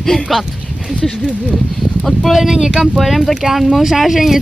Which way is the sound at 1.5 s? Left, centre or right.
Centre.